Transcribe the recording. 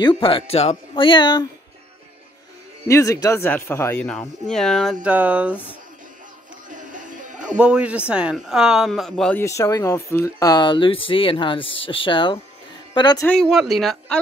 You perked up. Well, yeah. Music does that for her, you know. Yeah, it does. What were you just saying? Well, you're showing off Lucy and her shell. But I'll tell you what, Lena, I